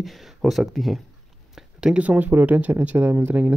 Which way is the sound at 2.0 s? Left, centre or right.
Right.